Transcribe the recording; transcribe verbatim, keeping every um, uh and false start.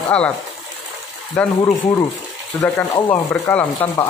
Alat dan huruf-huruf, sedangkan Allah berkalam tanpa.